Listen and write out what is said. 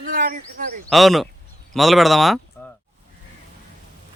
అవును, మొదలు పెడదామా?